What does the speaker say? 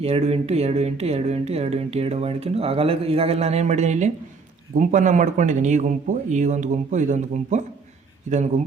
2 into 2 into 2 into 2 into 2 ಮಾಡ್ಕೊಂಡು ಈಗಾಗಲೇ ನಾನೇನು ಮಾಡಿದ್ದೀನಿ, ಇಲ್ಲಿ ಗುಂಪನ್ನು ಮಾಡ್ಕೊಂಡಿದ್ದೀನಿ. ಈ ಗುಂಪು, ಈ ಒಂದು ಗುಂಪು, ಇದೊಂದು ಗುಂಪು, ಇದೊಂದು ಗುಂಪು.